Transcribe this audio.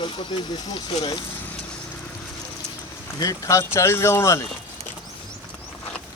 कल्पतेश Deshmukh sir आहेत, हे खास चाळीसगावहून आले.